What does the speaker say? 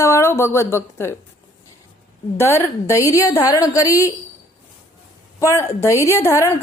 વાળો ભગવત ભક્ત થયો. ધૈર્ય ધારણ કરી, પણ ધૈર્ય ધારણ.